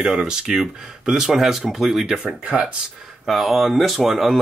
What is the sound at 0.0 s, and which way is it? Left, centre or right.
Speech, centre.